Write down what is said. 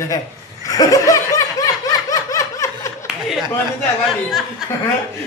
Mana tak kali?